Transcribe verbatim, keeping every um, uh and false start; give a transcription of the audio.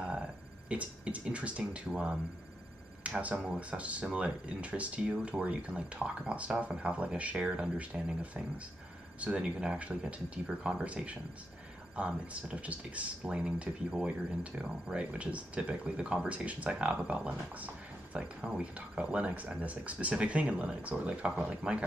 Uh, it's it's interesting to um have someone with such similar interests to you to where you can like talk about stuff and have like a shared understanding of things. So then you can actually get to deeper conversations um, instead of just explaining to people what you're into, right? Which is typically the conversations I have about Linux. It's like, oh, we can talk about Linux and this like specific thing in Linux, or like talk about like Minecraft.